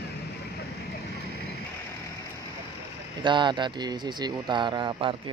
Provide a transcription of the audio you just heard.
Kita ada di sisi utara parkir.